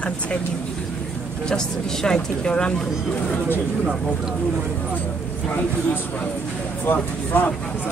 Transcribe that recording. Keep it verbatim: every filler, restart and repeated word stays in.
And tell you, just to be sure I take your random.